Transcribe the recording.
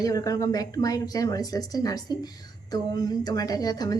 Welcome back to my YouTube channel Morris lifestyle nursing. তো তোমরা title thumbnail.